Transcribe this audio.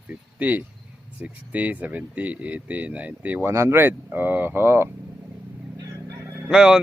50, 60, 70, 80, 90, 100. Oho. Ngayon,